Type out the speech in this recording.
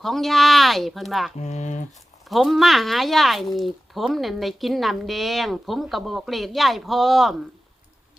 ของยายเพิ่นว่า อืม ผมมาหายายนี่ ผมนั่นได้กินน้ำแดง ผมก็บอกเลขยายพร้อม